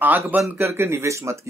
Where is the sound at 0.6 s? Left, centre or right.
Right.